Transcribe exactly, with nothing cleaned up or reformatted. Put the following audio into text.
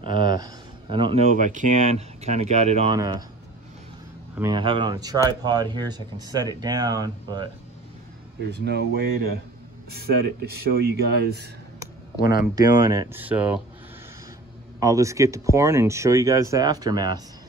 Uh, I don't know if I can. I kind of got it on a, I mean, I have it on a tripod here so I can set it down, but there's no way to set it to show you guys when I'm doing it. So I'll just get to pouring and show you guys the aftermath.